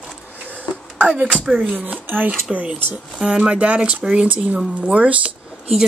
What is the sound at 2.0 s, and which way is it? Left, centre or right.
Speech, right.